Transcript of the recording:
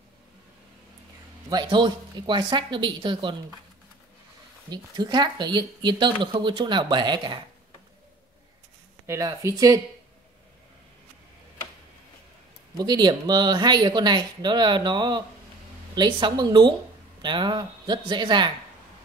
Vậy thôi, cái quai sách nó bị thôi, còn những thứ khác là yên tâm là không có chỗ nào bể cả. Đây là phía trên. Một cái điểm hay ở con này đó là nó lấy sóng bằng núm. Đó, rất dễ dàng.